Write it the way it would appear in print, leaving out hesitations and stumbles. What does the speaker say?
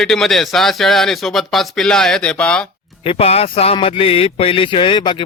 मध्ये सहा शेळ्या आणि सोबत पाच पिल्ला आहेत. हे पहा, हे पहा, सहा मधली पहिली शेळी. बाकी.